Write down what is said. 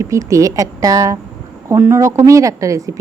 রেসিপিতে একটা অন্য রকমের একটা রেসিপি।